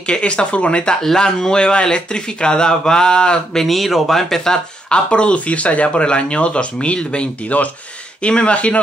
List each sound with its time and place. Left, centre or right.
0.1 s speech: left
3.6 s speech: centre
4.8 s speech: left
7.5 s speech: left
8.2 s speech: left